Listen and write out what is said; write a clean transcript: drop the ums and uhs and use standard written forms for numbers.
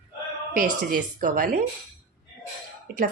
Paste చేసుకోవాలి. ఇట్లా.